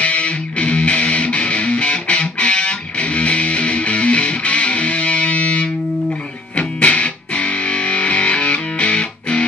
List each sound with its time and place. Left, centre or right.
0.0 s music: left